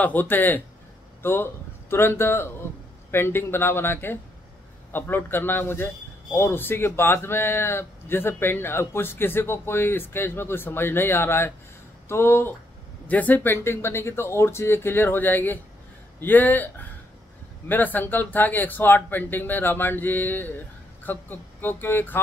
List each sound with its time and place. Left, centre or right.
0.0 s a man's voice: left
13.0 s a man's voice: left